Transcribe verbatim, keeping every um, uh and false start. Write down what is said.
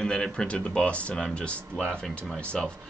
And then it printed the bust, and I'm just laughing to myself.